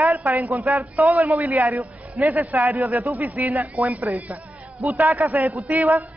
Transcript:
Para encontrar todo el mobiliario necesario de tu oficina o empresa. Butacas ejecutivas,